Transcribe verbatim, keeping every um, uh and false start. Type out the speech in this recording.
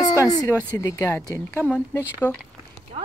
Let's go and see what's in the garden. Come on, let's go.